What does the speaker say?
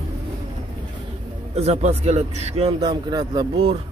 Запаска lar tushgan, домкрат lar bor.